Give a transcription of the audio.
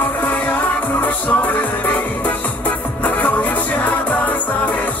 Jak różowy liść, na koniec świata zabierz.